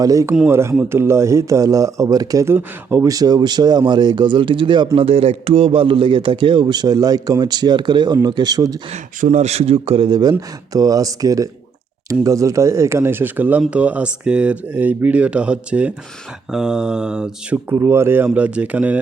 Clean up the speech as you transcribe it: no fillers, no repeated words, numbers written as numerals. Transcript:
আলাইকুম রহমতুল্লাহি তাআলা ওয়া বারাকাতুহু। অবশ্যই অবশ্যই আমার এই গজলটি যদি আপনাদের একটুও ভালো লেগে থাকে, অবশ্যই like, comment, share করে অন্যকে শোনার সুযোগ করে দেবেন। তো আজকের গজলটা এখানে শেষ করলাম। তো আজকের এই ভিডিওটা হচ্ছে শুক্রবারে আমরা যেখানে।